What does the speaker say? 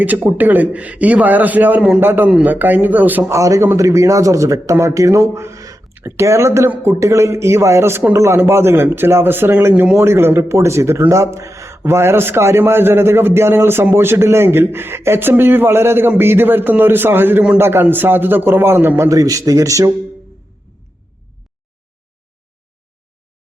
കുട്ടികളിൽ ഈ വൈറസ് വ്യാപനം ഉണ്ടായിട്ടുണ്ടെന്ന് കഴിഞ്ഞ ദിവസം ആരോഗ്യമന്ത്രി വീണ ജോർജ് വ്യക്തമാക്കിയിരുന്നു. കേരളത്തിലും കുട്ടികളിൽ ഈ വൈറസ് കൊണ്ടുള്ള അണുബാധകളും ചില അവസരങ്ങളിൽ ന്യൂമോണിയകളും റിപ്പോർട്ട് ചെയ്തിട്ടുണ്ട്. വൈറസ് കാര്യമായ ജനിതക വ്യതിയാനങ്ങൾ സംഭവിച്ചിട്ടില്ലെങ്കിൽ HMPV വളരെയധികം ഭീതി വരുത്തുന്ന ഒരു സാഹചര്യം ഉണ്ടാക്കാൻ സാധ്യത കുറവാണെന്നും മന്ത്രി വിശദീകരിച്ചു.